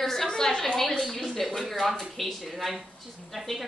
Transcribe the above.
For some reason I mainly Slash all this used it when we were on vacation and I think.